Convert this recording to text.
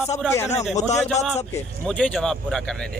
सबके है ना, मुतालबात सबके। मुझे जवाब पूरा करने दे।